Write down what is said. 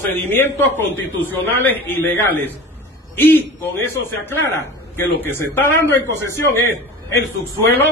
Procedimientos constitucionales y legales. Y con eso se aclara que lo que se está dando en concesión es el subsuelo.